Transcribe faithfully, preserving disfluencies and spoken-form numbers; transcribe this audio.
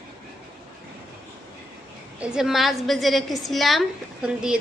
এই যে মাছ ভেজে রেখেছিলাম, এখন দিয়ে।